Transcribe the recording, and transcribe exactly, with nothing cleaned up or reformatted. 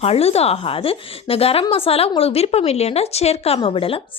பழுதாகாது. இந்த கரம் மசாலா உங்களுக்கு விருப்பம் இல்லைன்னா சேர்க்காம விடலாம்.